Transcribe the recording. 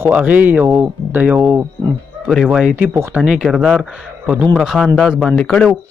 خو هغې د یو روایتي پښتنې کردار په دومره ښه انداز باندې کړی.